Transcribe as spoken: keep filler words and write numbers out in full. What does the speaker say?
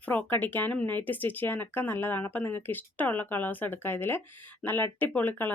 Frock അടിക്കാനും night stitch ചെയ്യാനൊക്കെ നല്ലതാണ്. അപ്പോൾ നിങ്ങൾക്ക് ഇഷ്ടമുള്ള കളേഴ്സ് എടുക്കാം. ഇതിൽ നല്ല അടിപൊളി കളർ.